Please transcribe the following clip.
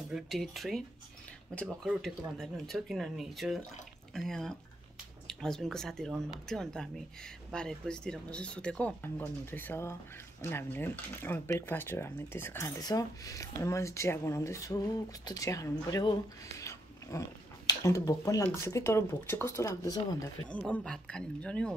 हाम्रो डे 3। म चाहिँ भर्खर उठेको भन्दा पनि हुन्छ, किनभने हिजो यहाँ हस्बेन्डको साथीहरू आउनुभएको थियो। अन्त हामी 12-1 बजीतिर म चाहिँ सुतेको। काम गर्नुहुँदैछ। अनि हामीले ब्रेकफास्टहरू हामी त्यसो खाँदैछ। अनि म चाहिँ चिया बनाउँदैछु। कस्तो चिया खानु पऱ्यो। अन्त भोक पनि लाग्दैछ कि, तर भोक चाहिँ कस्तो लाग्दैछ भन्दाखेरि गम भात खाने हुन्छ नि।